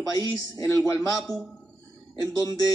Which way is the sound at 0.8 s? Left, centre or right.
Left.